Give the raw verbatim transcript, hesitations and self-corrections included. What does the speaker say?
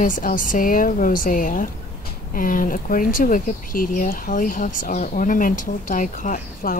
Is Elseya rosea, and according to Wikipedia, hollyhocks are ornamental dicot flowers.